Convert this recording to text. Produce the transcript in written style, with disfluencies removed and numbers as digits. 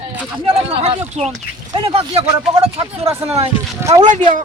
আপুনি অলপ ৰখাই দিয়কচোন। এনেকুৱা কিয় কৰে? পকেটত চাওক, চোৰ আছে নে নাই। ওলাই দিয়ক।